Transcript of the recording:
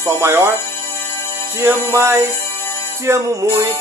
Sol maior. Te amo mais, te amo muito.